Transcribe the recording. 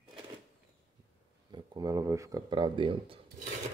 É como ela vai ficar pra dentro.